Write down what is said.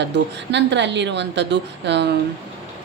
ನಂತರ ಅಲ್ಲಿರುವಂಥದ್ದು.